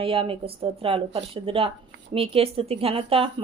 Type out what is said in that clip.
అయ్యా, మీకు స్తోత్రాలు. పరిశుద్ధుడా, మీకే స్తుతి ఘనత.